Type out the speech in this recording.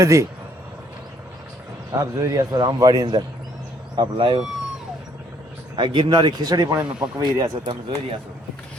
નથી. આપ જોઈ રહ્યા છો રામવાડી અંદર આપ લાઈવ આ ગિરનારી ખીચડી પણ અમે પકવી રહ્યા છો, તમે જોઈ રહ્યા છો.